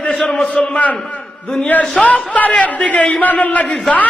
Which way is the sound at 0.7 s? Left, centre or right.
Left.